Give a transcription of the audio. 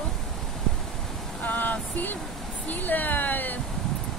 Viele.